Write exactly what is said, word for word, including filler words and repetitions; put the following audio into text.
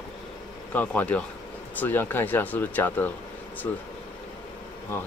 刚刚看到字样，看一下是不是假的字啊？